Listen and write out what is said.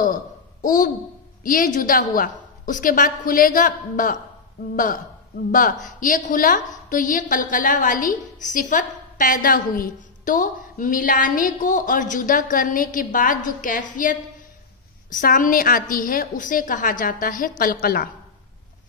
उब, ये जुदा हुआ। उसके बाद खुलेगा ब ब ब, ये खुला तो ये क़लक़ला वाली सिफत पैदा हुई। तो मिलाने को और जुदा करने के बाद जो कैफियत सामने आती है उसे कहा जाता है क़लक़ला।